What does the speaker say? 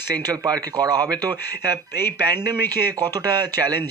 Central পার্কে করা হবে। তো এই প্যান্ডেমিকে কতটা চ্যালেঞ্জ?